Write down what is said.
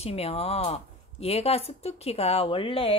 보시면 얘가 스투키가 원래